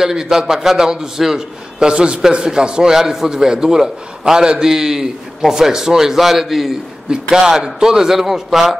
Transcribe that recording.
Delimitado para cada um das suas especificações, área de fruta e verdura, área de confecções, área de carne, todas elas vão estar.